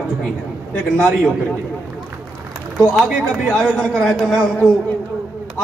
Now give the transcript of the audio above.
चुकी है एक नारी होकर के। तो आगे कभी आयोजन कराए तो मैं उनको।